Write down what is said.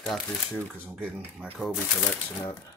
Got this shoe because I'm getting my Kobe collection up.